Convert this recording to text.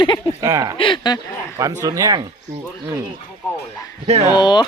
ฝันสุนแห้ง ของเก่าล่ะ โอ้